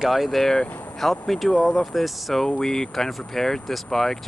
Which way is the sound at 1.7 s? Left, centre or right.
Centre.